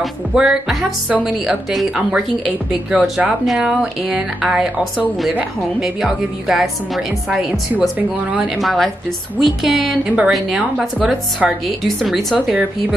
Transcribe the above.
Off work. I have so many updates. I'm working a big girl job now and I also live at home. Maybe I'll give you guys some more insight into what's been going on in my life this weekend. But right now I'm about to go to Target, do some retail therapy.